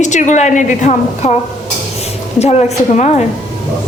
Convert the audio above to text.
মিষ্টিগুলো এনে দি, থাম, খা। ঝাল লাগছে তোমার?